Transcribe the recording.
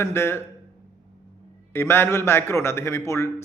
Emmanuel Macron അദ്ദേഹം ഇപ്പോൾ